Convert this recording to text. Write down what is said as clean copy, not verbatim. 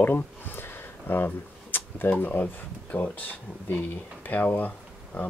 Bottom. Then I've got the power.